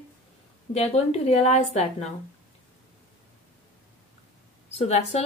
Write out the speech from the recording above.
They are going to realize that now. So that's all.